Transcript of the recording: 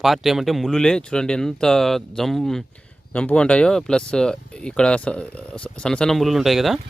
Part ఏమంటే ముళ్ళులే. చూడండి ఎంత జంపుగా ఉంటాయో. ప్లస్ ఇక్కడ సన్న సన్న ముళ్ళులు ఉంటాయి కదా.